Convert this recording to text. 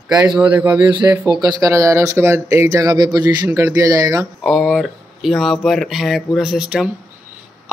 Guys वो देखो अभी उसे फोकस करा जा रहा है, उसके बाद एक जगह पे पोजीशन कर दिया जाएगा। और यहाँ पर है पूरा सिस्टम।